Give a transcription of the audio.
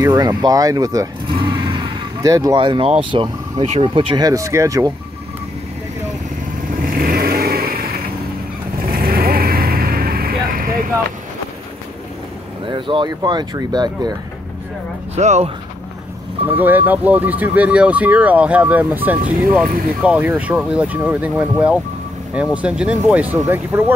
You're in a bind with a deadline, and also make sure we put you ahead of schedule. Yeah, there you go. And there's all your pine tree back there. So I'm going to go ahead and upload these two videos here. I'll have them sent to you. I'll give you a call here shortly, let you know everything went well, and we'll send you an invoice. So thank you for the work.